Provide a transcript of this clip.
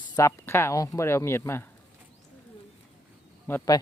สับข้าวบ่ได้เอามีดมา หมดไป